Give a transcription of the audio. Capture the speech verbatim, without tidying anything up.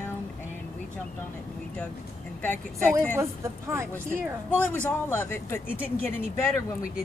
And we jumped on it and we dug. And back back then, So it was the pipe was the- here. well, it was all of it, but it didn't get any better when we did.